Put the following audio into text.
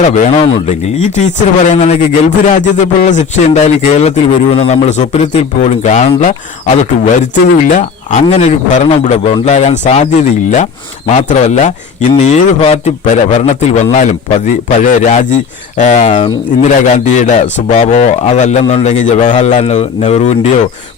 വേണമെന്നുണ്ടെങ്കിൽ ഈ ടീച്ചർ പറയുന്ന ഗൾഫ് രാജ്യത്തെ പോലുള്ള ശിക്ഷ എന്തായാലും കേരളത്തിൽ വരുമെന്ന് നമ്മൾ സ്വപ്നത്തിൽ പോലും കാണണ്ട, അതൊട്ട് വരുത്തതുമില്ല. അങ്ങനെ ഒരു ഭരണം ഇവിടെ ഉണ്ടാകാൻ സാധ്യതയില്ല. മാത്രമല്ല, ഇന്ന് ഏത് പാർട്ടി ഭരണത്തിൽ വന്നാലും പഴയ ഇന്ദിരാഗാന്ധിയുടെ സ്വഭാവമോ അതല്ലെന്നുണ്ടെങ്കിൽ ജവഹർലാൽ നെഹ്റുവിന്റെയോ.